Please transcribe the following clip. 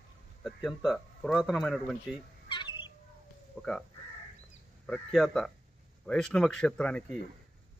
అత్యంత పురాతనమైనటువంటి ఒక ప్రఖ్యాత వైష్ణవ క్షేత్రానికి.